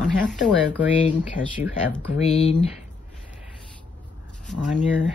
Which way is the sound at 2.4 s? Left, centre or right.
Centre.